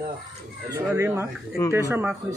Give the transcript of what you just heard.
ছোৱালীৰ মাক, এক্ট্ৰেছৰ মাক হৈছে।